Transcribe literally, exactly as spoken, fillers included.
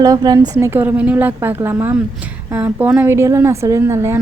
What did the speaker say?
Hello friends, இன்றைக்கி ஒரு mini vlog பார்க்கலாமா? போன வீடியோவில் நான் சொல்லியிருந்தேன் இல்லையா?